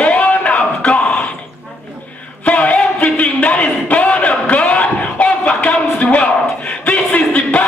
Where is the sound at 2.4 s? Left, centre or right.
Left.